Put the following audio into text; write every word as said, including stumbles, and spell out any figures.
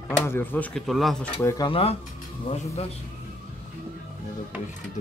Πάω να διορθώσω και το λάθος που έκανα βάζοντας εδώ που έχει την